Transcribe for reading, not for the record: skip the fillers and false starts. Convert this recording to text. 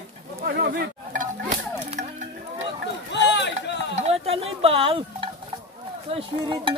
Ô, João Vitor. Vou entrar no embalo. Transferido.